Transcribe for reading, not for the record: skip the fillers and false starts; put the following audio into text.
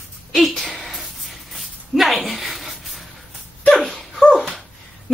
8, 9, 30. Whew.